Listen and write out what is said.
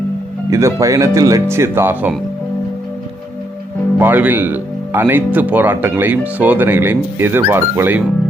இந்த பயணத்தில் லட்சிய தாகம் வாழ்வில் அனைத்து போராட்டங்களையும் சோதனைகளையும் எதிர்பார்ப்புகளையும்.